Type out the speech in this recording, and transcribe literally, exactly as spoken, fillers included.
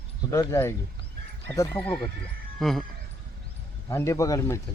डर जाएगी. हातात पकडू का तुला? अंडे बघायला मिळतील.